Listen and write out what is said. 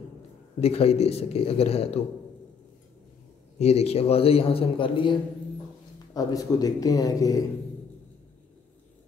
दिखाई दे सके अगर है तो। ये देखिए, वाज़ेह यहाँ से हम कर लिए। अब इसको देखते हैं कि।